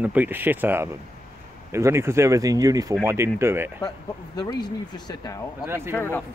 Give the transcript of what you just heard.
And beat the shit out of them. It was only because they were in uniform I didn't do it. But the reason you've just said now, I think fair enough.